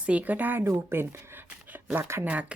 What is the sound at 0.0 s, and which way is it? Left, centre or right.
Speech, centre.